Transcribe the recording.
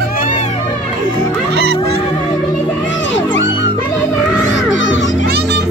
Dali na!